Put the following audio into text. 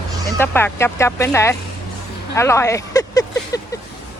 เห็นแตะปากจับจับเป็นไหน อร่อย